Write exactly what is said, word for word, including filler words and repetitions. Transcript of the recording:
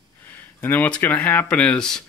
And then what's gonna happen is